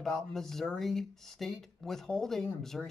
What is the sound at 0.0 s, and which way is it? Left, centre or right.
Speech, centre.